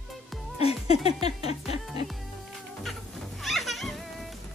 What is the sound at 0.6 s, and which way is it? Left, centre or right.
Music, left.